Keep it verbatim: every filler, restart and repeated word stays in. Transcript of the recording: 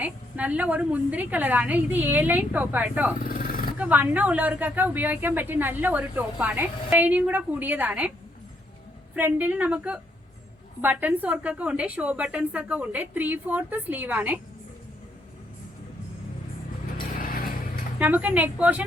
നല്ല ഒരു മുന്തിരി കളറാണ്. ഇത് എ ലൈൻ ടോപ്പാട്ടോ. നമുക്ക് വണ്ണം ഉള്ളവർക്കൊക്കെ ഉപയോഗിക്കാൻ പറ്റിയ നല്ല ഒരു ടോപ്പാണ്. ലൈനിങ് കൂടെ കൂടിയതാണ്. ഫ്രണ്ടിൽ നമുക്ക് ബട്ടൺസ് വർക്കൊക്കെ ഉണ്ട്, ഷോ ബട്ടൺസ് ഒക്കെ ഉണ്ട്. Three fourth sleeve ആണ്. നമുക്ക് നെക്ക് പോർഷൻ.